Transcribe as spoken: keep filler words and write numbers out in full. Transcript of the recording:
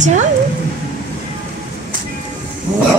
Ciao.